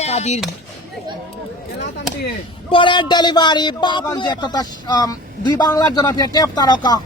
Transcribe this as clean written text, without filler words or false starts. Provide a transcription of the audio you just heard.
কাদির পরের ডেলিভারি বাবলু, এক দুই বাংলার জনপ্রিয় টেপ তারকা।